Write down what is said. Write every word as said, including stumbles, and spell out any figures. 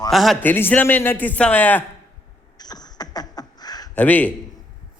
ఆహా, తెలిసినా మేము నటిస్తామయ్యా అవి.